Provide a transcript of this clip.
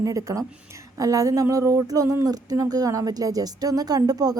എടുക്കണം. അല്ലാതെ നമ്മൾ റോഡിലൊന്നും നിർത്തി നമുക്ക് കാണാൻ പറ്റില്ല. ജസ്റ്റ് ഒന്ന് കണ്ടു പോകാം.